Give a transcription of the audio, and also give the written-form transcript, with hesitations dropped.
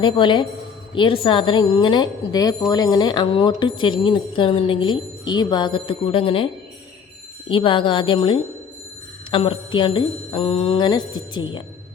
അതേപോലെ ഈ ഒരു സാധനം ഇങ്ങനെ ഇതേപോലെ ഇങ്ങനെ അങ്ങോട്ട് ചെരിഞ്ഞ് നിൽക്കുകയാണെന്നുണ്ടെങ്കിൽ ഈ ഭാഗത്ത് കൂടെ ഇങ്ങനെ ഈ ഭാഗം ആദ്യം നമ്മൾ അമർത്തിയാണ്ട് അങ്ങനെ സ്റ്റിച്ച് ചെയ്യുക.